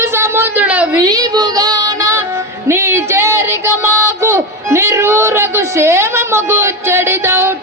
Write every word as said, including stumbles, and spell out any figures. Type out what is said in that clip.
సముద్రుడ వీవుగాన నీ చేరిక మాకు నిరూరకు క్షేమము గుచ్చడి.